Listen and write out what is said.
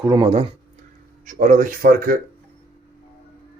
Kurumadan. Şu aradaki farkı.